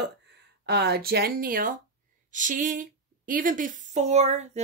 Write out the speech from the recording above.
Jen Neal, she, even before